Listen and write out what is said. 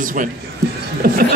Just went.